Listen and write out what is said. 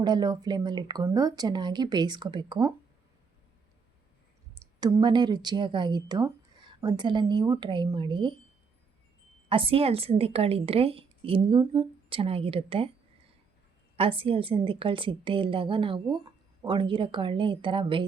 ಕೂಡ ಲೋ ಫ್ಲೇಮಲ್ಲಿ ಇಟ್ಕೊಂಡು ಚೆನ್ನಾಗಿ ಬೇಯಿಸ್ಕೋಬೇಕು. ತುಂಬಾ ರುಚಿಯಾಗಿತ್ತು. ಒಂದ್ಸಲ ನೀವು ಟ್ರೈ ಮಾಡಿ. ಹಸಿ ಅಲಸಂದೆ ಕಾಳಿದ್ದರೆ ಇನ್ನೂ ಚೆನ್ನಾಗಿರುತ್ತೆ. ಹಸಿ ಅಲಸಂದೆ ಕಾಳು ಸಿಗದೇ ಇದ್ದಾಗ ನಾವು ಒಣಗಿರೋ ಕಾಳನ್ನೇ ಈ ಥರ.